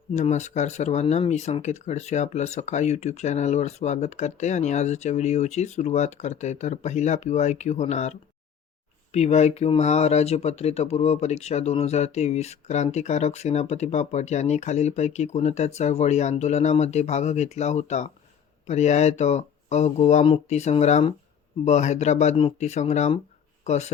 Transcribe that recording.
नमस्कार सर्वांना, मी संकेत खडसे आपलं सखा यूट्यूब चॅनलवर स्वागत करते आणि आजच्या व्हिडिओची सुरुवात करते. तर पहिला PYQ होणार PYQ महाअराजपत्रित पूर्व परीक्षा 2023. क्रांतिकारक सेनापती बापट यांनी खालीलपैकी कोणत्या चळवळी आंदोलनामध्ये भाग घेतला होता? पर्याय अ गोवा मुक्ती संग्राम, ब हैदराबाद मुक्ती संग्राम, क.